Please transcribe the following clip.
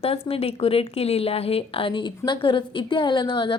मी decorate केलेलं आहे आणि इथनं खरंच इथे आलं ना माझा.